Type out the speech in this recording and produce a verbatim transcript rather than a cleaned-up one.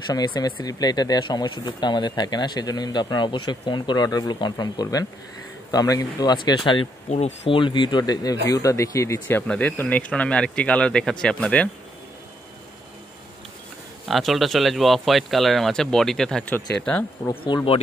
সময় S M S রিপ্লাইটা দেওয়ার সময় সুযোগটা আমাদের থাকে না, সেজন্য কিন্তু আপনারা অবশ্যই ফোন করে অর্ডারগুলো কনফার্ম করবেন। তো আমরা কিন্তু আজকের শাড়ির পুরো ফুল ভিউটা ভিউটা দেখিয়ে দিচ্ছি আপনাদের। তো নেক্সট ওয়ান আমি আরেকটি কালার দেখাচ্ছি আপনাদের। আঁচলটা চলে আসবে অফ হোয়াইট কালারের মাঝে, বডিতে থাকছে হচ্ছে এটা পুরো ফুল বডি।